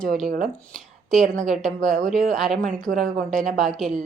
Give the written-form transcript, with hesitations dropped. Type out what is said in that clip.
ജോലികളും തീർന്ന് കിട്ടും. ഒരു അരമണിക്കൂറൊക്കെ കൊണ്ട് തന്നെ ബാക്കി.